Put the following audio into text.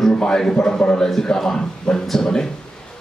रूपमा आएको परम्परालाई चाहिँ कामा भनिन्छ भने।